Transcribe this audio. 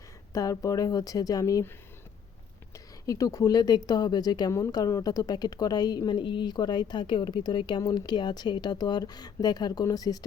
তারপরে হচ্ছে যে আমি একটু খুলে দেখতে হবে যে কেমন, কারণ ওটা তো প্যাকেট করাই মানে করাই থাকে, ওর ভিতরে কেমন কি আছে এটা তো আর দেখার কোনো সিস্টেম।